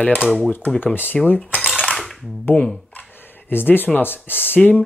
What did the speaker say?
Фиолетовый будет кубиком силы. Бум! Здесь у нас 7.